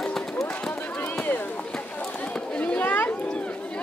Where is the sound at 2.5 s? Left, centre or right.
Left.